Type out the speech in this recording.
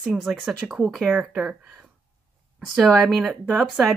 Seems like such a cool character. So, I mean, the upside